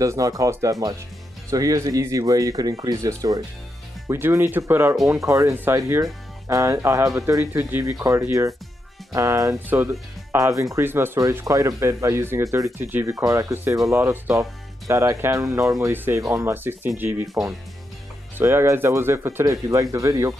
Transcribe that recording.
Does not cost that much. So here's the easy way you could increase your storage. We do need to put our own card inside here, and I have a 32 GB card here, and so I have increased my storage quite a bit by using a 32 GB card. I could save a lot of stuff that I can normally save on my 16 GB phone. So yeah guys, that was it for today. If you liked the video,